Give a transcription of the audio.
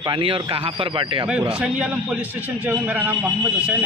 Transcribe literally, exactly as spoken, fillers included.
पानी और कहाँ पर बांटे आप पूरा? मैं हुसैनी आलम पुलिस स्टेशन से हूँ। मेरा नाम मोहम्मद हुसैन।